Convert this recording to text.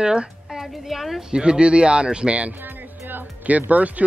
There. I gotta do the honors? You could do the honors, man. The honors, Joe. Give birth to